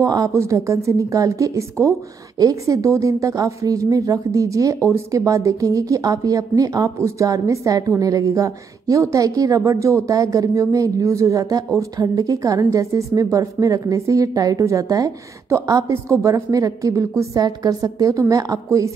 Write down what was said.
आप उस ढक्कन से निकाल के इसको 1 से 2 दिन तक आप फ्रिज में रख दीजिए और उसके बाद देखेंगे कि आप ये अपने आप उस जार में सेट होने लगेगा। ये होता है कि रबड़ जो होता है गर्मियों में लूज हो जाता है और ठंड के कारण जैसे इसमें बर्फ़ में रखने से ये टाइट हो जाता है। तो आप इसको बर्फ़ में रख के बिल्कुल सेट कर सकते हो। तो मैं आपको इस